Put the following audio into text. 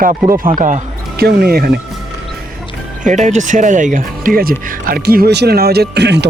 পুরো ফাঁকা, কেউ নেই এখানে। এটাই হচ্ছে সেরা জায়গা, ঠিক আছে। আর কি হয়েছিল না হয়েছে।